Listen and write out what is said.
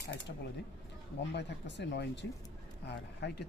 সাইজটা বলে দিই, লম্বায় থাকতেছে 9 ইঞ্চি আর হাইটে।